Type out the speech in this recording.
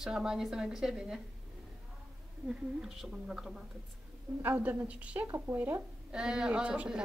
Przełamanie samego siebie, nie? Szczególnie w akrobatyce. A od dawna ćwiczycie capoeirę?